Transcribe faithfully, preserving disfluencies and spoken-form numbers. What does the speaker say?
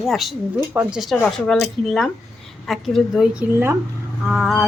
একশো দু পঞ্চাশটা রসগোল্লা কিনলাম, এক কিলো দই কিনলাম আর।